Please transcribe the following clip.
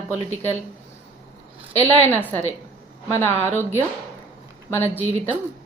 Political ఎలా అయినా సరే మన ఆరోగ్యం, మన జీవితం.